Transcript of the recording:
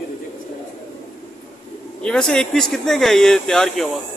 ये वैसे एक पीस कितने का है ये तैयार किया हुआ?